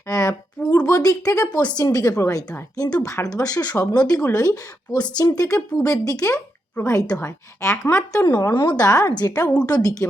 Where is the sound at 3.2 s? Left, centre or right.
Left.